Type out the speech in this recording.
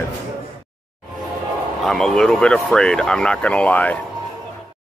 I'm a little bit afraid, I'm not gonna lie.